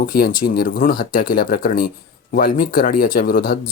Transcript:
यांची निर्घृण हत्या केल्याप्रकरणी वाल्मिक कराड याच्या विरोधात.